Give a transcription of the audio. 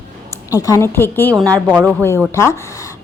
এখানে থেকেই ওনার বড় হয়ে ওঠা।